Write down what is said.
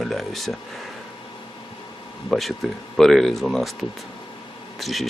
Помиляюся. Бачите, переріз у нас тут трішечки.